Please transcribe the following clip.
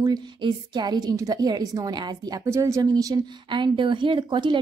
is carried into the air is known as the epigeal germination. And here the